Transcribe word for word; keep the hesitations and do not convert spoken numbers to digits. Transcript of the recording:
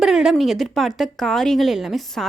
நண்பர்களிடம் நீங்கள் எதிர்பார்த்த காரியங்கள் எல்லாமே சா.